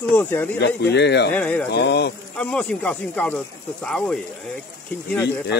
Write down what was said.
拄好食你肉桂的哦。嘿啦嘿啦。哦。啊，莫伤厚伤厚就杂味，轻轻仔就。